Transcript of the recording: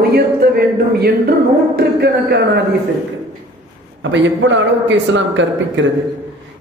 உயர்த்த வேண்டும் என்று நூற்றுக்கணக்கான ஹதீஸ் இருக்கு. அப்ப எவ்வளவு அளவுக்கு இஸ்லாம் கற்பிக்கிறது.